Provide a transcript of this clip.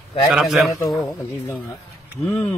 Sarap, Kahit na sir. ganito, hindi na nga.